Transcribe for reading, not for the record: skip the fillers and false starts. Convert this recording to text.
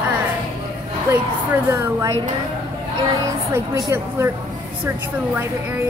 Like for the lighter areas, like make it search for the lighter areas.